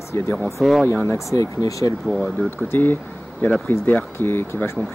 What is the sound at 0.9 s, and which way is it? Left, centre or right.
Speech, left.